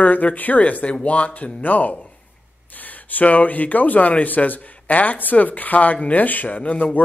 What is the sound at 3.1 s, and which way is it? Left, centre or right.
A man's voice, left.